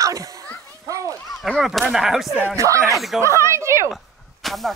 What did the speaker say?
I'm gonna burn the house down. He's gonna have to go behind you. I'm not.